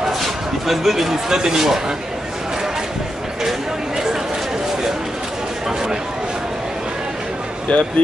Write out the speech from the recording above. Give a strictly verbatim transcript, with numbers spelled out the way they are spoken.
It was good, but it's not anymore. Hein? Yeah.